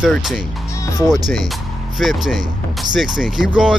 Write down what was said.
13, 14, 15, 16. Keep going.